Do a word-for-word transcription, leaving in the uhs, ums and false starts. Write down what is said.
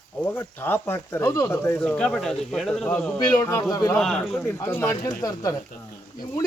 ಅವಾಗ ಟಾಪ್ ಹಾಕ್ತಾರೆ ಇಪ್ಪತ್ತೈದು. ಸಿಕ್ಕಾಪಟ್ಟೆ ಅದು ಹೇಳಿದ್ರೆ. ಆ, ಗುಬ್ಬಿ ಲೋಡ್ ಮಾಡ್ತಾರಲ್ಲ, ಹಂಗ್ ಮಾಡ್ಕೊಂಡ್ ತರ್ತಾರೆ. ಈ.